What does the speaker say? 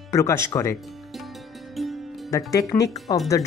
প্রকাশ করে। The technique of the